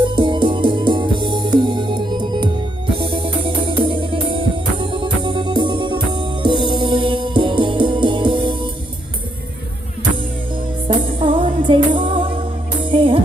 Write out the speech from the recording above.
สะท้อนใจน้องให้